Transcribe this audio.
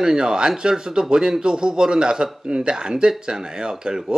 안철수도 본인도 후보로 나섰는데 안 됐잖아요. 결국.